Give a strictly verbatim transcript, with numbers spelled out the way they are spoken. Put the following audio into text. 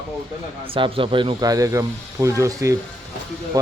સાફ સફાઈનું કાર્યક્રમ ફૂલજોશથી.